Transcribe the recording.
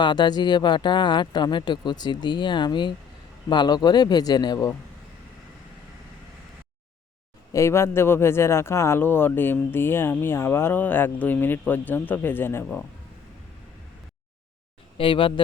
আদা জিরে বাটা আর টমেটো কুচি দিয়ে আমি ভালো করে ভেজে নেব। এইবার দেব ভেজে রাখা আলু ও ডিম দিয়ে আমি আবারও 1-2 মিনিট পর্যন্ত ভেজে নেব। এইবার।